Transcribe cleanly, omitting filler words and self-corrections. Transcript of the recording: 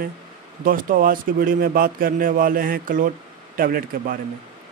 दोस्तों, आज के वीडियो में बात करने वाले हैं क्लोट टैबलेट के बारे में।